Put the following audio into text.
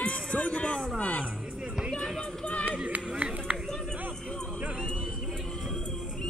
Show de bola!